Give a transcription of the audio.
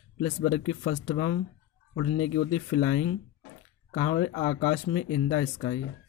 Plus verb की first form, उड़ने की होती है फ्लाइंग, कहाँ आकाश में, in the sky.